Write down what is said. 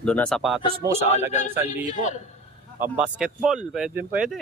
Doon na sapatos mo sa halagang 1,000. Pang basketball, pwede pwede.